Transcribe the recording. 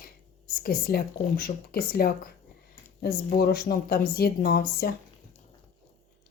З кисляком, щоб кисляк з борошном там з'єднався.